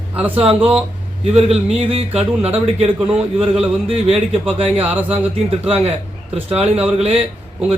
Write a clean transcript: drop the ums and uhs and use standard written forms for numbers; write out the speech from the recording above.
அரசாங்கம் இவர்கள் மீது கடும் நடவடிக்கை எடுக்கணும். இவர்களை வந்து வேடிக்கை பார்க்காங்க, அரசாங்கத்தையும் திட்டுறாங்க. திரு ஸ்டாலின் அவர்களே, உங்க